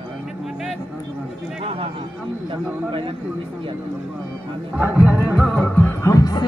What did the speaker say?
अगर हो हमसे।